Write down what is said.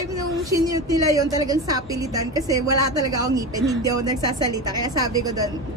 Nung sinute nila yon, talagang sapilitan kasi wala talaga akong ngipin, hindi ako nagsasalita. Kaya sabi ko doon,